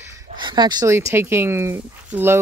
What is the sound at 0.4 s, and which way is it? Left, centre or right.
Speech, centre.